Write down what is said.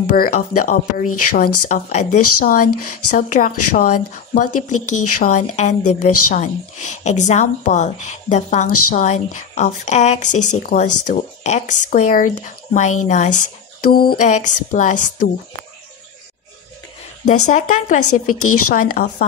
Of the operations of addition, subtraction, multiplication, and division. Example, the function of x is equals to x squared minus 2x plus 2. The second classification of